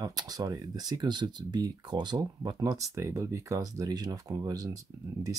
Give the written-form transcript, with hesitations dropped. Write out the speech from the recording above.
The sequence should be causal but not stable, because the region of convergence in this